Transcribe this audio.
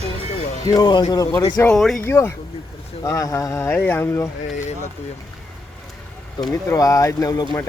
કેવો થોડો પરસેવો ઓળી ગયો. હા, એ આમ જો. તો મિત્રો, આ આજના વ્લોગ માટે.